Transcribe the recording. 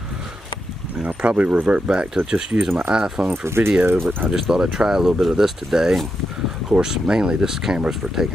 And I'll probably revert back to just using my iPhone for video, but I just thought I'd try a little bit of this today. And of course, mainly this camera's for taking